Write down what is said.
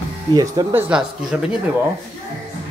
I jestem bez laski, żeby nie było.